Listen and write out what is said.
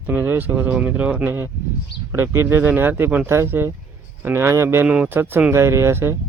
તમે જોઈ શકો છો મિત્રો. અને આપણે પીર દાદાની આરતી પણ થાય છે અને અહીંયા બેનું સત્સંગ ગાઈ રહ્યા છે.